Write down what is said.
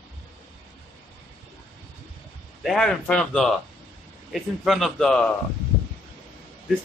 They have in front of the, it's in front of the, this.